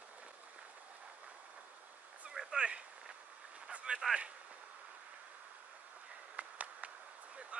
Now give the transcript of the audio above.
冷たい冷たい冷たい。